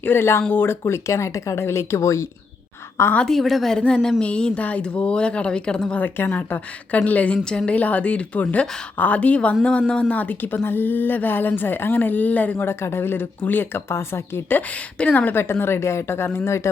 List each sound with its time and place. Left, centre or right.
0.0 s speech: left
3.2 s speech: centre; by 12.6 s left
12.6 s speech: left
14.9 s speech: left